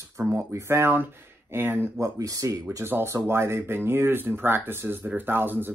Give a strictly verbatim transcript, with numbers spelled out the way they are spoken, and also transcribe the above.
From what we found and what we see, which is also why they've been used in practices that are thousands of